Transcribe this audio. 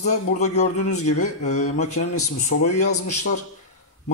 Burada gördüğünüz gibi makinenin ismi Solo'yu yazmışlar.